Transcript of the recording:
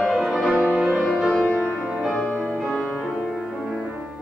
(no speech)